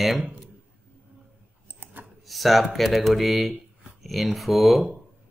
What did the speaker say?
Sub category info.